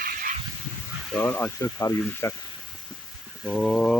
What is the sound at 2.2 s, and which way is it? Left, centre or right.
Speech, left.